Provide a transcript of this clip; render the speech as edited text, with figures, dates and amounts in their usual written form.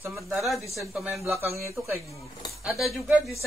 Sementara desain pemain belakangnya itu kayak gini. Ada juga desain.